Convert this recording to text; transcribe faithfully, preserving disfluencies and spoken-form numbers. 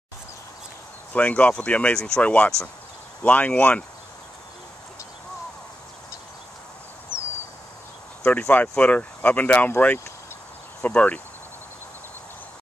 Playing golf with the amazing Troy Watson. Lying one. thirty-five footer, up and down break for birdie.